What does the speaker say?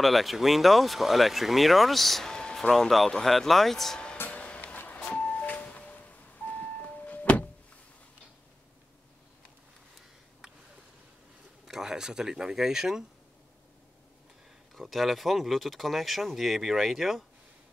Electric windows, got electric mirrors, front auto headlights. Car has satellite navigation, got telephone, Bluetooth connection, DAB radio.